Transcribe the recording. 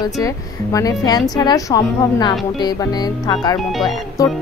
হয়েছে, মানে ফ্যান ছাড়া সম্ভব না মোটে, মানে থাকার মতো এত।